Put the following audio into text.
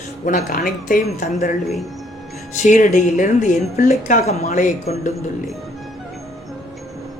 உனக்கு அனைத்தையும் தந்தருள்வேன். ஷீரடியிலிருந்து என் பிள்ளைக்காக மாலையை கொண்டு வந்துள்ளேன்.